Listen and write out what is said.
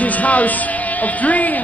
House of Dreams.